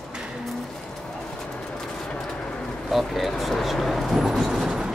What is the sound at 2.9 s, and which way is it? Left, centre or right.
Vehicle, centre.